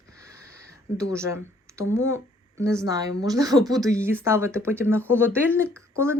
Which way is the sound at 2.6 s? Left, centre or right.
Centre.